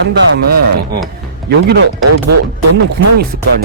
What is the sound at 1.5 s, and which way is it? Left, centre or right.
Speech, right.